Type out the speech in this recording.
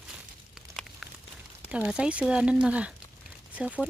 แต่ว่าใส่เสื้อนั่นมาค่ะ เสื้อฝน